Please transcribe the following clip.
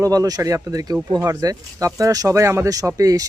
ভালো শাড়ি আপনাদেরকে উপহার দেয়। তো আপনারা সবাই আমাদের শপে এসে।